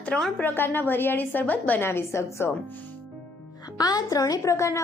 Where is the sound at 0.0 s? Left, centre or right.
Left.